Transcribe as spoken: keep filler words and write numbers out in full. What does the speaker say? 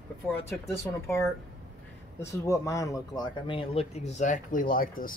Before I took this one apart, this is what mine looked like. I mean, it looked exactly like this.